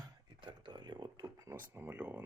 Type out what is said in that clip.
І так далі. От тут у нас намальовано.